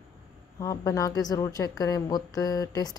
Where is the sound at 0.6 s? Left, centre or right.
Centre.